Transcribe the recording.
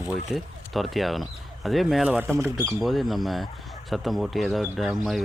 போயிட்டு துரத்தி ஆகணும். அதே மேலே வட்டமிட்டுக்கிட்டு இருக்கும்போது நம்ம சத்தம் போட்டு ஏதோ டம் மாதிரி.